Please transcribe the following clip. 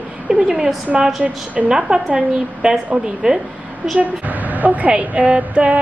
I będziemy ją smażyć na patelni bez oliwy, żeby... Ok, te